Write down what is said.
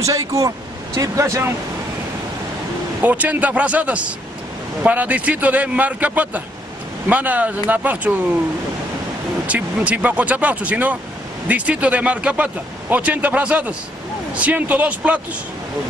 Shayku chaypi kashan 80 frazadas para distrito de Marcapata, mana napaqchu Chimpacochapaqchu, sino distrito de Marcapata, 80 frazadas, 102 platos.